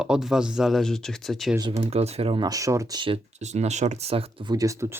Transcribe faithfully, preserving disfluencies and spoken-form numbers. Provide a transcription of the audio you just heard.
Od was zależy, czy chcecie, żebym go otwierał na shortsie, na shortsach dwudziestu czterech.